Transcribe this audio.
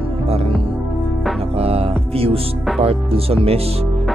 Parang naka-fused part dun sa mesh.